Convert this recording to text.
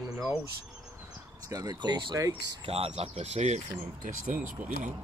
The nose. Let's get a bit closer. Steaks. Can't exactly see it from a distance, but you know.